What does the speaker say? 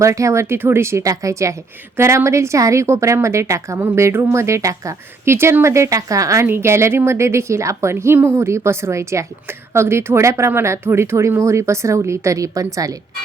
उंबरठ्यावरती थोडीशी टाकायची आहे. घरामधील चारही कोपऱ्यामध्ये टाका, मग बेडरूममध्ये टाका, किचनमध्ये टाका आणि गॅलरीमध्ये देखील आपण ही मोहरी पसरवायची आहे. अगदी थोड्या प्रमाणात थोडी थोडी मोहरी पसरवली तरी पण चालेल.